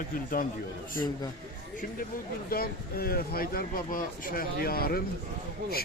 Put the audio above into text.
Güldan diyoruz. Güldan. Şimdi bu Güldan Haydar Baba Şəhriyarın.